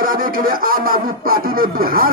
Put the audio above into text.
कराने के लिए आम आदमी पार्टी ने बिहार।